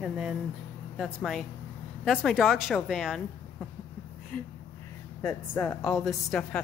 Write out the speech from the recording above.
And then that's my dog show van. That's all this stuff has.